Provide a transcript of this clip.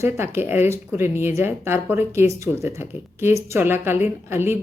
তাকে অ্যারেস্ট করে নিয়ে যায়। তারপরে কেস চলতে থাকে। কেস চলাকালীন আলী।